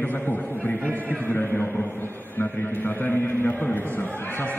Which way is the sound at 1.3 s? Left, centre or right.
Left.